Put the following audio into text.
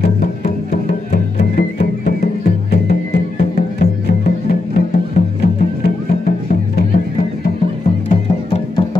(no speech)